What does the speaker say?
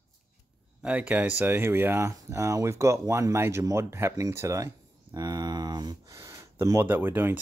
Okay, so here we are. We've got one major mod happening today. The mod that we're doing